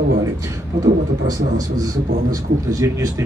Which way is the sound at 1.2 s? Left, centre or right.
Right.